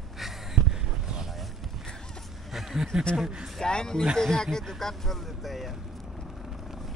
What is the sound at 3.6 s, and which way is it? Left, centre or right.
Speech, left.